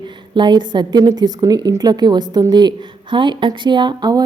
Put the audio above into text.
Lawyer సత్యని తీసుకుని ఇంట్లోకి వస్తుంది. Hi Akshaya, how.